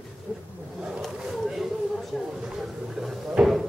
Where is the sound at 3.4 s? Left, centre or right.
Centre.